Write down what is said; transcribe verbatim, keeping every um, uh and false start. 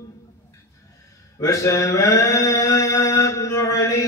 وسواء.